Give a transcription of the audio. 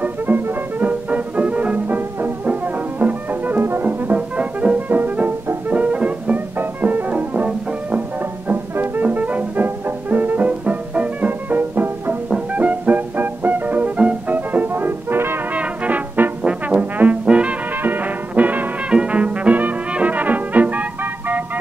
(no speech)